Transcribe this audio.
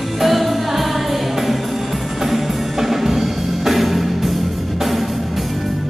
Somebody.